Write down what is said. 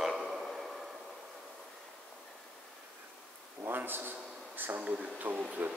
Once somebody told that